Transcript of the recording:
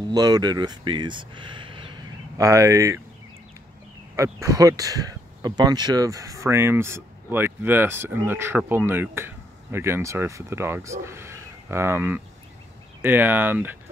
Loaded with bees. I put a bunch of frames like this in the triple nuc. Again, sorry for the dogs. And